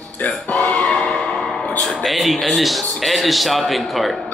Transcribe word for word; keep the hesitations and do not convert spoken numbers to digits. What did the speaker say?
Yeah. And the, and the, and the shopping cart.